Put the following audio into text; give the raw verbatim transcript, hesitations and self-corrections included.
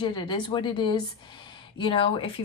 It. It is what it is. You know, if you